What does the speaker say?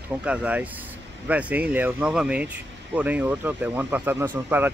Com casais. Vai ser em Ilhéus novamente, porém em outro hotel. O ano passado nós fomos para